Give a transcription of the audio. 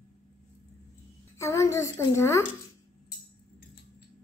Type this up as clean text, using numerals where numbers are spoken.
Lemon juice கொஞ்சம்.